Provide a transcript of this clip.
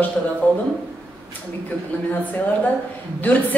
Башта да калдым. Бик күп номинацияләрдә. Дүртсе.